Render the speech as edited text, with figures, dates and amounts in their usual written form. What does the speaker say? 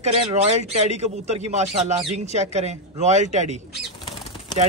करें royal teddy कबूतर की माशाल्लाह रिंग चेक करें, रॉयल टेडी।